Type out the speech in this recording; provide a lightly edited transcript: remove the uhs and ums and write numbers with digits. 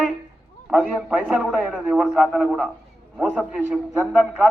15 పైసలు కూడా వేయలేదు ఎవరి ఖాతాలో కూడా, మోసం చేసింది. జన్ధన్ ఖాతా.